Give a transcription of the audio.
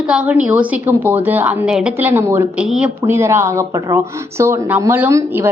யோசிக்கும் போது அந்த இடத்துல நம்ம ஒரு பெரிய புனிதராக ஆகப்படுறோம். ஸோ நம்மளும் இவர்.